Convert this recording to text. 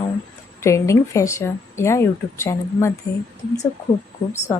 Trending fashion या YouTube चॅनलमध्ये तुमचं खूप खूप स्वागत.